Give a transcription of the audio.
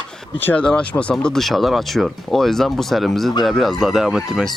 İçeriden açmasam da dışarıdan açıyorum. O yüzden bu serimizi de biraz daha devam ettirmek.